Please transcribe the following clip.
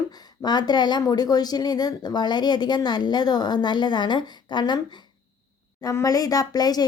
മാത്രമല്ല മുടി കൊഴിച്ചിലിന് ഇത് വളരെയധികം നല്ലതാണ്. കാരണം നമ്മൾ ഇത് അപ്ലൈ.